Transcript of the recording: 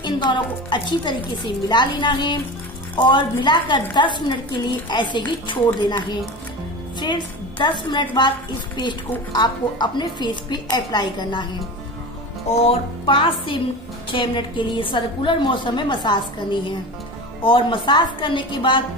इन दोनों को अच्छी तरीके से मिला लेना है और मिलाकर 10 मिनट के लिए ऐसे ही छोड़ देना है। फ्रेंड्स, 10 मिनट बाद इस पेस्ट को आपको अपने फेस पे अप्लाई करना है और 5 से 6 मिनट के लिए सर्कुलर मोशन में मसाज करनी है। और मसाज करने के बाद।